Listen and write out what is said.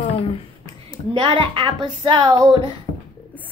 Another episode.